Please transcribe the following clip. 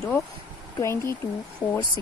0 22 4 6.